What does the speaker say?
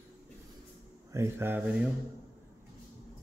8th Avenue.